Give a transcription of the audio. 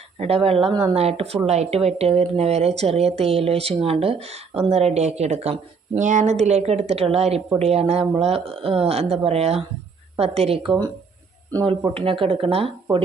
ഇവിടെ വെള്ളം നന്നായിട്ട് ഫുള്ളായിട്ട് വറ്റി വരുന്നവരെ ചെറിയ തീയിൽ വെച്ചങ്ങാണ്ട് ഒന്ന് റെഡിയാക്കി എടുക്കാം. ഞാനിതിലേക്ക് എടുത്തിട്ടുള്ള അരിപ്പൊടിയാണ്. നമ്മൾ എന്താ പറയുക, പത്തിരിക്കും നൂൽപുട്ടിനൊക്കെ എടുക്കുന്ന പൊടി.